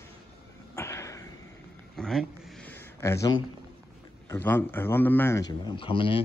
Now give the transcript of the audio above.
Right? If I'm the manager, I'm coming in.